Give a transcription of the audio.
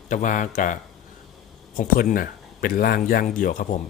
แต่ว่ากะ ของเพิ่นน่ะเป็นล่างอย่างเดียวครับผม